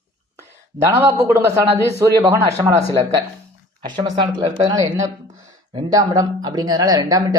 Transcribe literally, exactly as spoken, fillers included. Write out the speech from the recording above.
தனவாக்கு குடும்பஸ்தானாதிபதி சூரிய பகவான் அஷ்டமராசியில் இருக்கார். அஷ்டமஸ்தானத்தில் இருக்கிறதுனால என்ன, ரெண்டாம் இடம் அப்படிங்கிறதுனால ரெண்டாம் வீட்டு.